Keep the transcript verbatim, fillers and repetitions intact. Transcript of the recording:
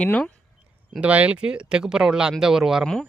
இன்னும் இந்த வயலுக்கு தெற்குப்புறம் உள்ள அந்த ஒரு ஓரமும்.